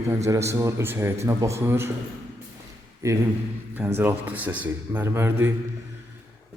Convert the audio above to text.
Pəncərəsi var, öz həyətinə baxır. Evin pəncərə altı hissəsi mərmərdir.